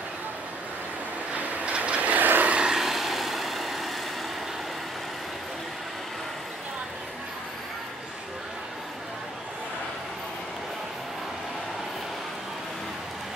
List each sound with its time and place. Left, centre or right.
1.3 s vehicle: right
2.0 s vehicle: right
2.6 s vehicle: centre